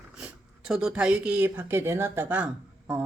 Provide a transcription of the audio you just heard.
저도 다육이 밖에 내놨다가